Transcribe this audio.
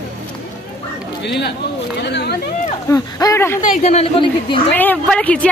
एउटा एकजनाले कसले खिचिदिन्छ? ए, पहिला खिची।